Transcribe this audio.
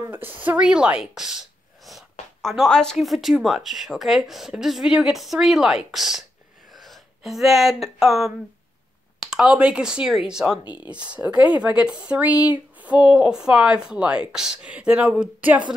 3 likes. I'm not asking for too much, okay? If this video gets 3 likes, then I'll make a series on these, okay? If I get 3, 4, or 5 likes, then I will definitely